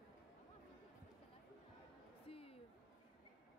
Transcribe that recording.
Sí.